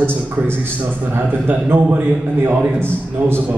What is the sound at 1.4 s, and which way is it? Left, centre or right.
A man's voice, right.